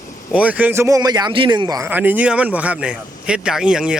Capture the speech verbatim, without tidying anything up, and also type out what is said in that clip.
โอ้ยเครื่องสมงมายามที่หนึ่งบ่อันนี้เหยื่อมันบ่ครับเนี่ยเฮ็ดจากอีหยังเหยื่อ